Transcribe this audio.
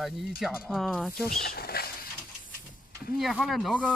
你一家的啊，就是。你好来弄个。